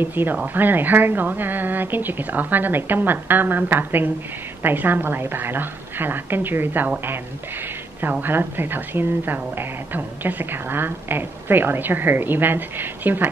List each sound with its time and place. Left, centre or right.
0.0 s speech: right
8.0 s speech: right